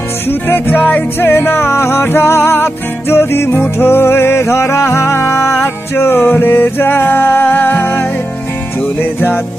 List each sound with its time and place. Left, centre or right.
0.3 s music: left
1.3 s music: left